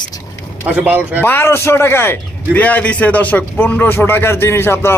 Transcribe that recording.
আচ্ছা, 1200। 1200 টাকায় দেয়া দিছে দর্শক, 1500 টাকার জিনিস আপনারা।